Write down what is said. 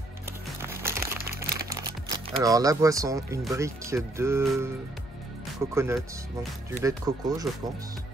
Alors la boisson, une brique de coconut, donc du lait de coco je pense.